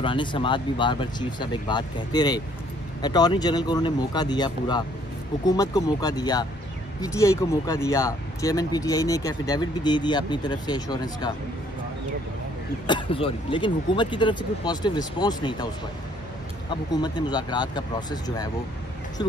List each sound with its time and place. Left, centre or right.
0.0 s speech: centre
12.8 s speech: centre
16.9 s speech: centre